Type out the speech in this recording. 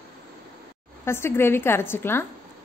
First கிரேவிக்கு அரைச்சிக்கலாம்.